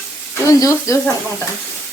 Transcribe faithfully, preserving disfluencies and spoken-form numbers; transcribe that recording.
Even juice juice ಅನ್ಕೊಂಬಿಟ್ಟಾನ.